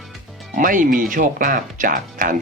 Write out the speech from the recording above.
ไม่มีโชคลาภจากการ